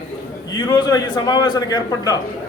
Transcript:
ఈ రోజున ఈ సమావేశానికి ఏర్పడ్డ